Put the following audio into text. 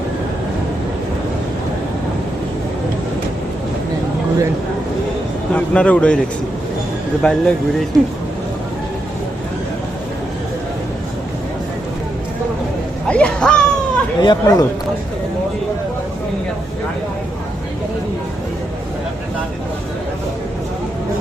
ঘুরেন। আপনারা উড়াই রেখেছি যে বাইরে ঘুরে। এই আপনার লোক।